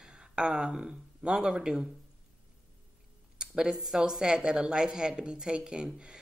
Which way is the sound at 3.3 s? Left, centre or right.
Centre.